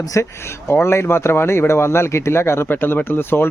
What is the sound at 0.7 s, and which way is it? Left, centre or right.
A man's voice, left.